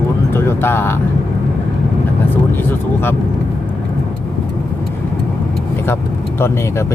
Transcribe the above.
นย์โตโยต้า แล้วก็ศูนย์อีซูซูครับ นี่ครับ ตอนนี้ก็เป็น